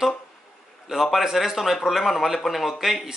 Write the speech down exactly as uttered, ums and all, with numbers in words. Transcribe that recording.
Les va a aparecer esto, no hay problema, nomás le ponen OK y